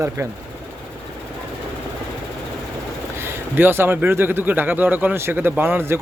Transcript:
Fan. বিয়স আমার বিরুদ্ধে কিন্তু ঢাকা অর্ডার করেন, সেক্ষেত্রে বাংলাদেশ যে।